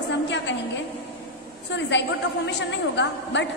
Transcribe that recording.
हम क्या कहेंगे, सॉरी जाइगोट का फॉर्मेशन नहीं होगा, बट।